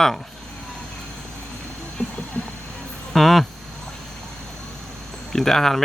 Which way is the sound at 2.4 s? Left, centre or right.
Left.